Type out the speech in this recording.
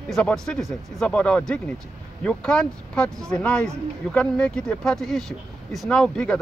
It's about citizens. It's about our dignity. You can't partisanize it. You can't make it a party issue. It's now bigger.